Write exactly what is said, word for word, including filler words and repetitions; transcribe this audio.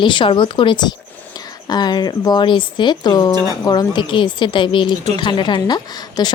শরবত করেছি। আর বর এসছে, তো গরম থেকে এসছে, তাই বেল একটু ঠান্ডা ঠান্ডা তো।